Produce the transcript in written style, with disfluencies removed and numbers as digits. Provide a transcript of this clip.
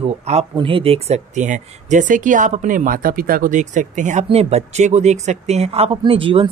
हो, आप उन्हें देख सकते हैं। जैसे कि आप अपने माता पिता को देख सकते हैं, अपने बच्चे को देख सकते हैं, आप अपने जीवन।